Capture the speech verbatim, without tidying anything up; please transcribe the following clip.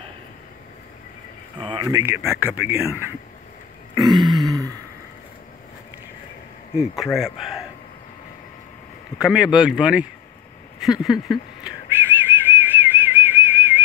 All right, let me get back up again. Ooh, crap. Well, come here, Bugs Bunny.